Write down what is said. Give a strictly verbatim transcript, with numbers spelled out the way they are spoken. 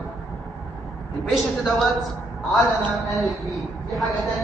ال patient دوت عادة N L P في حاجة ثانية.